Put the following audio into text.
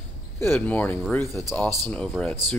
Good morning, Ruth. It's Austin over at